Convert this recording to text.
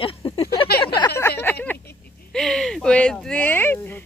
Pues sí.